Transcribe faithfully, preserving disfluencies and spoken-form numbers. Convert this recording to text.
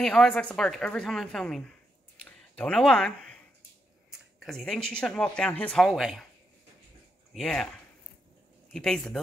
He always likes to bark every time I'm filming. Don't know why. 'Cause he thinks you shouldn't walk down his hallway. Yeah. He pays the bill.